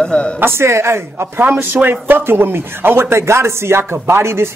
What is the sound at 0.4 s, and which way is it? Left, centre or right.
Speech, right.